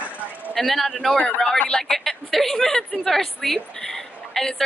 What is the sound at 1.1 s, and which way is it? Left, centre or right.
Speech, left.